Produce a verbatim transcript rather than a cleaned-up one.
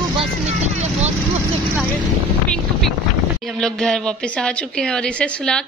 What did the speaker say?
बस निकली है, बहुत मजे लगे, पिंक पिंक। हम लोग घर वापस आ चुके हैं और इसे सुला।